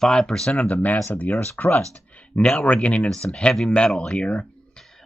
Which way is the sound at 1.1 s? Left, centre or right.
Left.